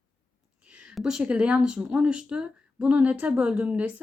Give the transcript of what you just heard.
Bu şekilde yanlışım 13'tü. Bunu nete böldüğümde ise